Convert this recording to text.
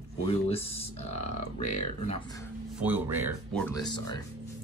Foilless rare, or not foil rare, borderless, sorry.